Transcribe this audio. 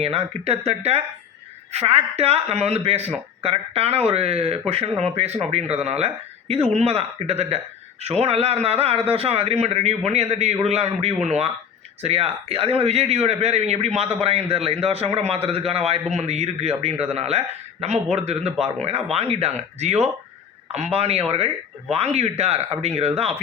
கிட்டத்தட்ட ஃபேக்டாக நம்ம வந்து பேசணும், கரெக்டான ஒரு பொசிஷன் நம்ம பேசணும் அப்படின்றதுனால இது உண்மைதான். கிட்டத்தட்ட ஷோ நல்லா இருந்தால் தான் அடுத்த வருஷம் அக்ரிமெண்ட் ரினியூ பண்ணி எந்த டிவி கொடுக்கலாம்னு முடிவு பண்ணுவான், சரியா? அதே மாதிரி விஜய் டிவியோட பேரை இவங்க எப்படி மாற்ற போகிறாங்கன்னு தெரியல. இந்த வருஷம் கூட மாற்றுறதுக்கான வாய்ப்பும் வந்து இருக்குது அப்படின்றதுனால நம்ம பொறுத்து இருந்து பார்ப்போம். ஏன்னா வாங்கிட்டாங்க, ஜியோ அம்பானி அவர்கள் வாங்கிவிட்டார் அப்படிங்கிறது தான்.